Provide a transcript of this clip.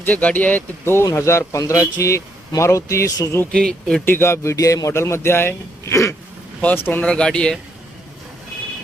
जे गाडी आहे ती 2015ची मारुती सुझुकी एर्टिगा VDI मॉडेलमध्ये आहे. फर्स्ट ओनर गाडी आहे.